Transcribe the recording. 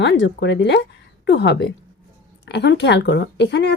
1 যোগ করে দিলে 2 হবে। এখন খেয়াল করো, এখানে।